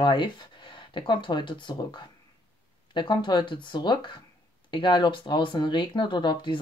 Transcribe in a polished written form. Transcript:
Drive, der kommt heute zurück. Der kommt heute zurück, egal ob es draußen regnet oder ob die